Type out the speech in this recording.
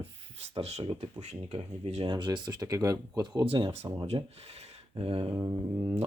W starszego typu silnikach nie wiedziałem, że jest coś takiego jak układ chłodzenia w samochodzie. No.